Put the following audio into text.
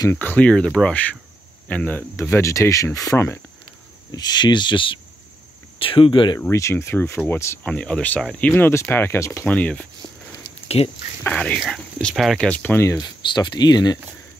Can clear the brush and the vegetation from it. She's just too good at reaching through for what's on the other side. Even though this paddock has plenty of, get out of here. This paddock has plenty of stuff to eat in it.